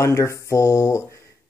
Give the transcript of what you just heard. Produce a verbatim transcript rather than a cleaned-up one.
Wonderful